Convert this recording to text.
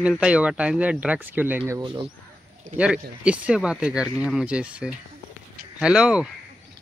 मिलता ही होगा टाइम से, ड्रग्स क्यों लेंगे वो लोग। यार इससे बातें करनी है मुझे, इससे। हेलो।